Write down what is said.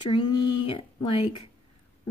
Stringy, like,